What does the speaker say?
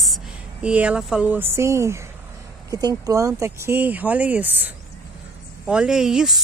E ela falou assim que tem planta aqui, olha isso. Olha isso.